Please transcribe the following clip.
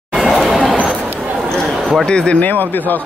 What is the name of this hospital?